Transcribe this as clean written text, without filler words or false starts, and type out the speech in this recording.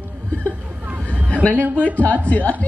ในเรื่องมืดชอเสือ